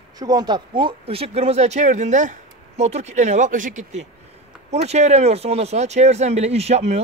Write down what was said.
Şu kontak. Bu ışık kırmızıya çevirdiğinde motor kilitleniyor. Bak ışık gitti. Bunu çeviremiyorsun ondan sonra. Çevirsen bile iş yapmıyor.